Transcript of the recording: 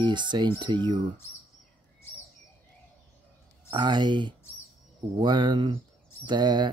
Is saying to you, I want the